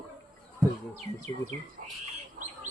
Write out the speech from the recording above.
এই যে কিছু কিছু।